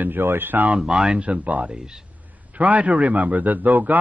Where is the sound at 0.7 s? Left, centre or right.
Centre.